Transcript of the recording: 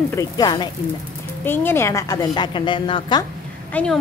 ട്രിക്കാണ് ഇന്ന്. അപ്പോൾ എങ്ങനെയാണ് അത് ഉണ്ടാക്കേണ്ടതെന്ന് നോക്കാം. അതിന്.